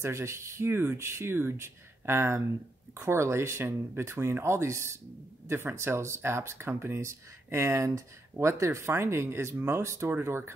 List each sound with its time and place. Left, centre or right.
0.0 s speech: right